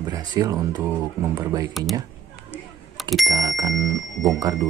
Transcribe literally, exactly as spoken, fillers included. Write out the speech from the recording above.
Berhasil untuk memperbaikinya, kita akan bongkar dulu.